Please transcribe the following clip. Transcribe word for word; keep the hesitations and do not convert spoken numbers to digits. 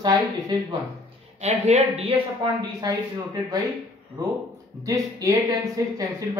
Psi, this is one. And here ds upon d psi is denoted by rho. This eight and six cancel.